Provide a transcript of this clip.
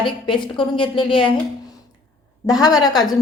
बारीक पेस्ट करून घेतलेली आहे. 10-12 काजू.